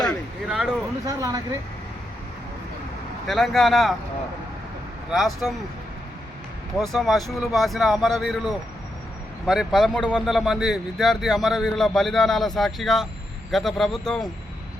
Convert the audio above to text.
ఈనాడు తెలంగాణ రాష్ట్రం కోసం అశువులు బాసిన అమరవీరులు మరి 1300 మంది విద్యార్థి అమరవీరుల బలిదానాల సాక్షిగా గత ప్రభుత్వం